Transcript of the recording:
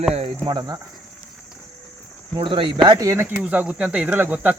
ಇದು ಮಾಡೋಣ. ನೋಡಿದ್ರೆ ಈ ಬ್ಯಾಟ್ ಏನಕ್ಕೆ ಯೂಸ್ ಆಗುತ್ತೆ ಅಂತ ಇದರಲ್ಲೇ ಗೊತ್ತಾಗ್ತದೆ.